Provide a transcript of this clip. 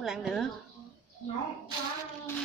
Lặn được.